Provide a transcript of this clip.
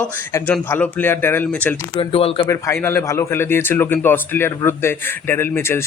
একজন ভালো player Daryl Mitchell. T20 world কাপের ফাইনালে ভালো খেলে দিয়েছিল কিন্তু অস্ট্রেলিয়ার বিরুদ্ধে ড্যারেল মিচেল।